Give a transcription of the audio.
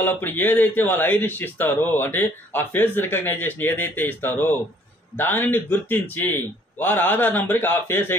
అప్పుడు ఏదైతే వాళ్ళ ఐరిష్ ఇస్తారో, అంటే ఆ ఫేస్ రికగ్నైజేషన్ ఏదైతే ఇస్తారో దానిని గుర్తించి వారి ఆధార్ నెంబర్కి ఆ ఫేస్.